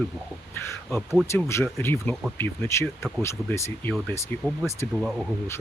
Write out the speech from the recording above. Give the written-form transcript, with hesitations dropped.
Вибуху. Потім вже рівно опівночі, також в Одесі і Одеській області, була оголошена.